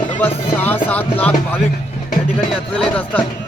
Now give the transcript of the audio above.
जवळपास 6-7 लाख भाविक या ठिकाणी यात्रेला येत असतात.